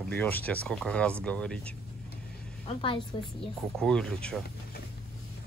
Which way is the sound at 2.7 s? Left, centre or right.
Centre.